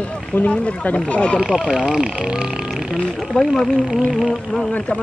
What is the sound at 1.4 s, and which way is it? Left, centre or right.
Speech, centre.